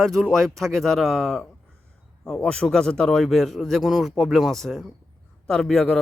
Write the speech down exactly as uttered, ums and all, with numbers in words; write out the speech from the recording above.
যদি ওয়াইফ থাকে, তার অসুখ আছে, তার ওয়াইফের যে কোনো প্রবলেম আছে, তার বিয়ে করা।